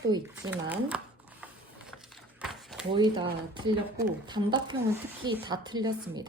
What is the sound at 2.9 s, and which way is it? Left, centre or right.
A woman's voice, centre.